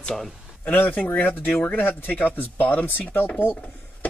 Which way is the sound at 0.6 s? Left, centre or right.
Left.